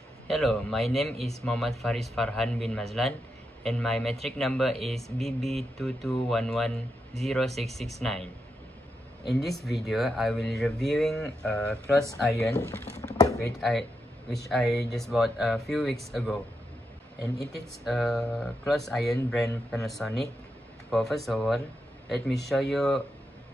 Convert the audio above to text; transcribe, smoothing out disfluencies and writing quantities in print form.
Hello, my name is Muhammad Faris Farhan bin Mazlan and my metric number is BB22110669. In this video, I will be reviewing a clothes iron which I just bought a few weeks ago. And it is a clothes iron brand Panasonic. But first of all, let me show you.